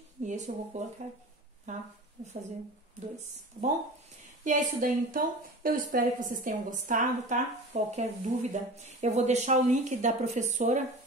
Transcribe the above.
E esse eu vou colocar aqui, tá? Vou fazer dois, tá bom? E é isso daí, então. Eu espero que vocês tenham gostado, tá? Qualquer dúvida, eu vou deixar o link da professora.